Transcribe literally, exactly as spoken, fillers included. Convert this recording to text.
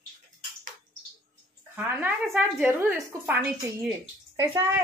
खाना के साथ जरूर इसको पानी चाहिए। कैसा है?